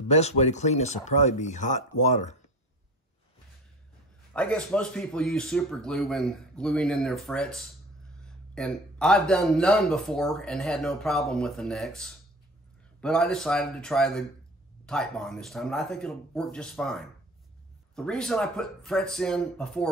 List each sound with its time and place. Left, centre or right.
0.1 s speech: left
4.3 s speech: centre